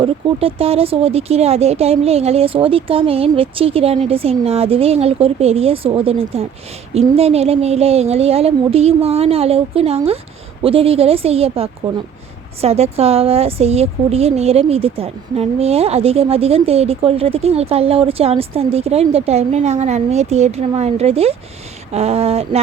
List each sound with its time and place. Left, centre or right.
0.0 s a woman's voice: right